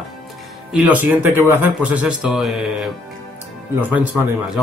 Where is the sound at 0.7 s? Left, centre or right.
Centre.